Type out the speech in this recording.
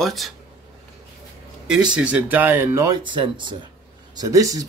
But this is a day and night sensor. So this is